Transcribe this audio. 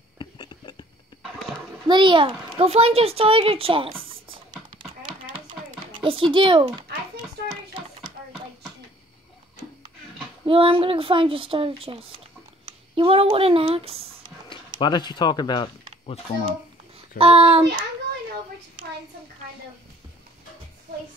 Lydia, go find your starter chest. I don't have a starter chest. Yes, you do. I think starter chests are like cheap. Mila, I'm gonna go find your starter chest. You want a wooden axe? Why don't you talk about what's going on? I'm going over to find some kind of place.